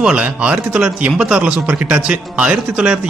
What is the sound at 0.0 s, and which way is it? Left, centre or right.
Speech, centre.